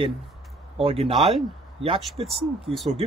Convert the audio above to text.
Den originalen Jagdspitzen, die es so gibt.